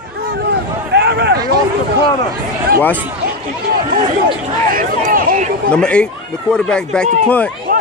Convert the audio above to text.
Watch. Number 8, the quarterback, back to punt.